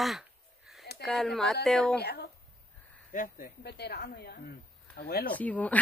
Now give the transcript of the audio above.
Cálmate, vos. Este. Veterano ya. Abuelo. Sí, vos.